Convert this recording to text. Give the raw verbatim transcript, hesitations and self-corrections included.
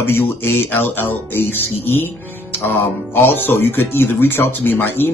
W A L L A C E. Um, also, you could either reach out to me in my email.